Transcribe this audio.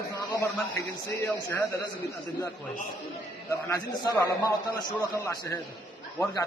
تعتبر منح جنسية وشهادة لازم يتقدم لها كويس. طب إحنا عايزين نسرع، لما اقعد 3 شهور اطلع شهادة وارجع.